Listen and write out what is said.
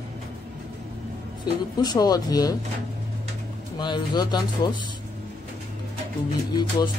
So if you push forward here, my resultant force will be equals